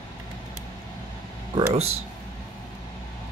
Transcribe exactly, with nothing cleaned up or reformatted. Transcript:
Gross.